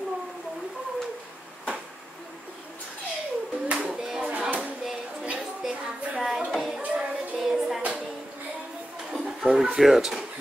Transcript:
Tuesday, Wednesday, Thursday, Friday, Saturday, Sunday. Very good.